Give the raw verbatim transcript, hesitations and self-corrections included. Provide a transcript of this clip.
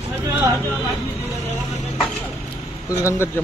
पूरी संगत।